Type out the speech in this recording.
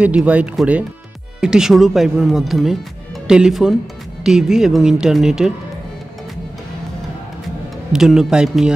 Divide করে একটি সরু পাইপের মাধ্যমে টেলিফোন, টিভি এবং ইন্টারনেটের জন্য পাইপ নিয়ে।